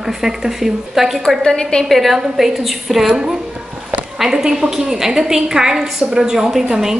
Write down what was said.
O café que tá frio. Tô aqui cortando e temperando um peito de frango. Ainda tem um pouquinho, ainda tem carne que sobrou de ontem também.